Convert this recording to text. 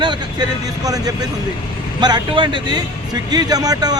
చర్యలు తీసుకోవాలని చెప్పేసి ఉంది. మరి అటువంటిది స్విగ్గీ జొమాటో.